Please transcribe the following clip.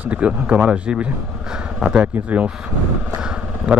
De Camaragibe até aqui em Triunfo. Agora